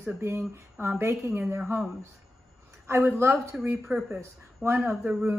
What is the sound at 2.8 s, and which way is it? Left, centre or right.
Speech, right.